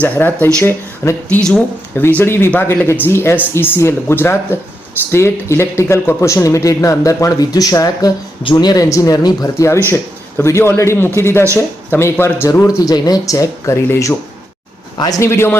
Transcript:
જાહેરાત થઈ છે. અને ત્રીજું, વીજળી વિભાગ એટલે કે GSECL, Gujarat state electrical corporation લિમિટેડના અંદર પણ વિદ્યુત સહાયક જુનિયર એન્જિનિયરની ભરતી આવી છે. તો વિડીયો ઓલરેડી મૂકી દીધા છે, તમે એકવાર જરૂરથી જઈને ચેક કરી લેજો. આજની વિડીયોમાં.